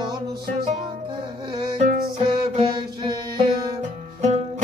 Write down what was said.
Sonsuza dek seveceğim.